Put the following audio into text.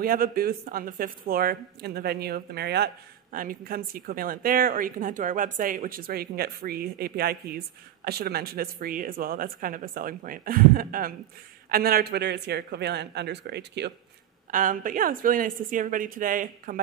We have a booth on the 5th floor in the venue of the Marriott. You can come see Covalent there, or you can head to our website, which is where you can get free API keys. I should have mentioned it's free as well. That's kind of a selling point. And then our Twitter is here, covalent_HQ. But yeah, it's really nice to see everybody today. Come by.